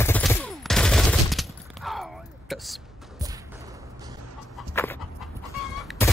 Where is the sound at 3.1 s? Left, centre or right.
Centre.